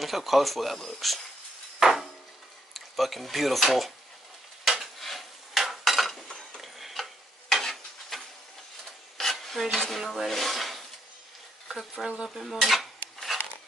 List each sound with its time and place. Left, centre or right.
0.0 s dishes: centre
1.8 s a sound: centre
2.7 s speech: centre
4.6 s dishes: centre
6.2 s stir: centre
6.6 s stir: centre
8.8 s filing: centre
9.8 s dishes: centre
11.7 s speech: centre
12.3 s cutlery: centre